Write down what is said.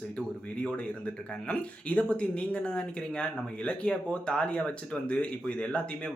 சொல்லிட்டு ஒரு வெறியோட இருந்துட்டு இருக்காங்க. இத பத்தி நீங்க என்ன நினைக்கிறீங்க? நம்ம இலக்கியா இப்போ தாலியா வச்சுட்டு வந்து இப்போ இது எல்லாத்தையுமே.